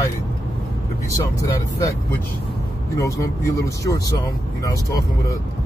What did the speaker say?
To be something to that effect, which, you know, is going to be a little short something. You know, I was talking with a